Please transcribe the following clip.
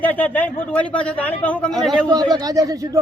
3 ફૂટ ઓલી પાસે, આની પાસે હું કમીને લેવું જોઈએ? કાયદેસર સીધો.